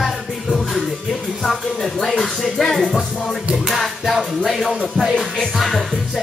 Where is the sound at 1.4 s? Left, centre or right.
Centre.